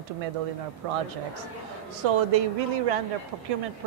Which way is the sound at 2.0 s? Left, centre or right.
Right.